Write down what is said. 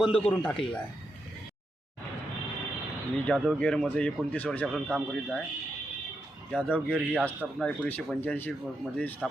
बंद करून टाकलेला आहे. मी जाधव गिअरमध्ये 29 वर्षापासून काम करीत आहे. जाधव गिअर ही आस्थापना 1985मध्ये.